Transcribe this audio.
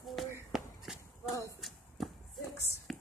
4, 5, 6.